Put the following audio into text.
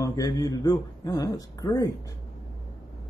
I gave you to do. Yeah, that's great.